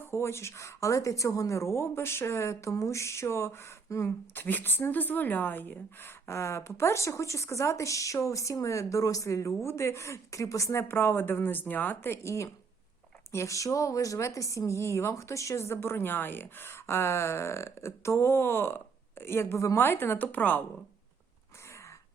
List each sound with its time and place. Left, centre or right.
0.0 s speech: left
4.4 s speech: left
10.8 s speech: left